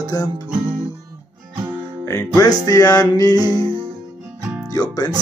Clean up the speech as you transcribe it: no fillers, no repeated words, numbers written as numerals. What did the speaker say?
Tempo e in questi anni io penso.